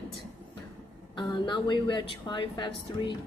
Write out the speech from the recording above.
Now we will try 53.